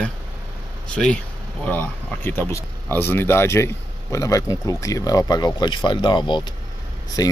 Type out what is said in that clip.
Isso aí, bora lá. Aqui tá buscando as unidades aí. Depois nós vai concluir aqui, vai apagar o código de falha e dar uma volta. Sem